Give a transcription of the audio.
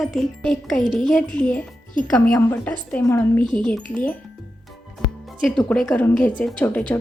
एक कैरी घेतली आहे, ही कमी आंबट असते म्हणून मी ही घेतली आहे. जे तुकडे करून घ्यायचे छोटे छोटे.